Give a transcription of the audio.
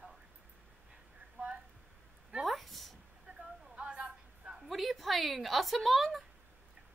What? What? The goggles. Oh, I got pizza. What are you playing? Us Among?